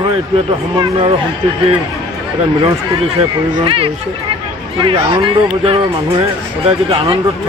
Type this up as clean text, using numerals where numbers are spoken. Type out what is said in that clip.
এইটো এটা সমন্বয় আৰু সম্প্ৰীতিৰ এটা মিলনস্থলী হিচাপে পৰিগণিত হৈছে। গতিকে আনন্দ বজাৰৰ মানুহে সদায় যদি আনন্দত থাকে।